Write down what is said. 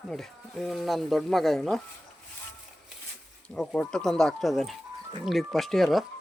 ನೋಡಿ, ಇವನು ನನ್ನ ದೊಡ್ಡ ಮಗ. ಇವನು ಕೊಟ್ಟು ತಂದು ಹಾಕ್ತಾ ಇದ್ದಾನೆ. ಈಗ ಫಸ್ಟ್ ಇಯರು.